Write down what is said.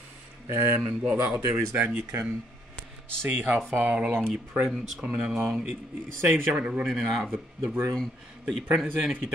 And what that'll do is then you can see how far along your print's coming along. It saves you having to run in and out of the room that your printer's in if you